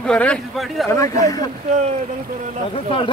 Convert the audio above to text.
ګوره.